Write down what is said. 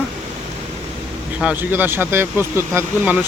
সাহসিকতার সাথে প্রস্তুত থাকুন মানুষ।